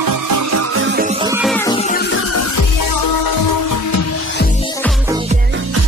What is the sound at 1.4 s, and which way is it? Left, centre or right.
Music, centre.